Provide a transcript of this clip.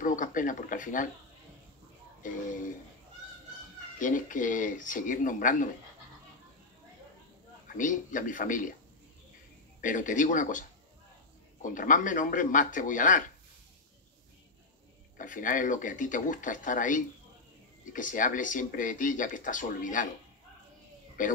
Provocas pena porque al final tienes que seguir nombrándome. A mí y a mi familia. Pero te digo una cosa. Contra más me nombres, más te voy a dar. Que al final es lo que a ti te gusta, estar ahí y que se hable siempre de ti, ya que estás olvidado. Pero